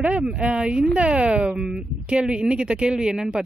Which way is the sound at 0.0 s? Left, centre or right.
Right.